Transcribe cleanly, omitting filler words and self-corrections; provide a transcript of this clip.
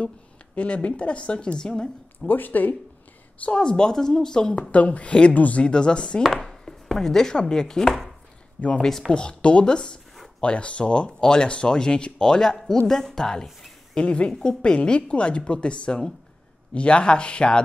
Ele é bem interessantezinho, né? Gostei. Só as bordas não são tão reduzidas assim, mas deixa eu abrir aqui de uma vez por todas. Olha só, gente, olha o detalhe. Ele vem com película de proteção já rachada.